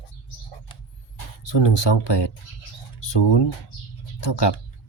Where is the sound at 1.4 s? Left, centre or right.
Left.